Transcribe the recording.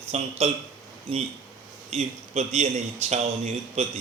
સંકલ્પની ઉત્પત્તિ અને ઈચ્છાઓની ઉત્પત્તિ.